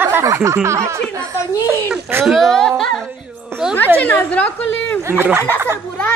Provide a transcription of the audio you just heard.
No echen al brócoli. No echen al.